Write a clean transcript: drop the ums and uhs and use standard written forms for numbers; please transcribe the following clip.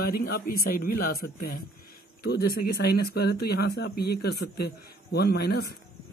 आप इस साइड भी ला सकते हैं। तो जैसे कि साइन स्क्वायर है तो यहाँ से आप ये कर सकते हैं 1 माइनस।